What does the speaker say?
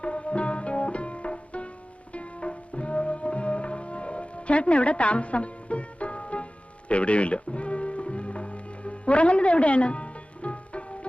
ചേട്ടൻ എവിടെ താമസം? എവിടെയുമില്ല. ഉറങ്ങുന്നത് എവിടെയാണ്?